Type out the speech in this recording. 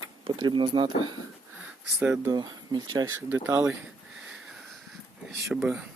Потрібно знати все до мільчайших деталей, щоб